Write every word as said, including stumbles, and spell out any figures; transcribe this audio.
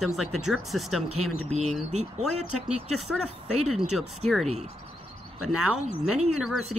Like the drip system came into being, the Olla technique just sort of faded into obscurity. But now, many universities